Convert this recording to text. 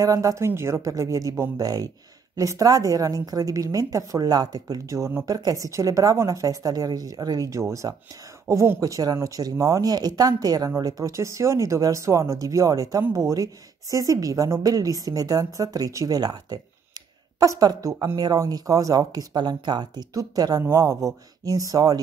Era andato in giro per le vie di Bombay. Le strade erano incredibilmente affollate quel giorno perché si celebrava una festa religiosa. Ovunque c'erano cerimonie e tante erano le processioni dove al suono di viole e tamburi si esibivano bellissime danzatrici velate. Passepartout ammirò ogni cosa a occhi spalancati, tutto era nuovo, insolito.